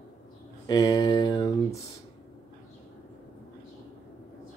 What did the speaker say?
And.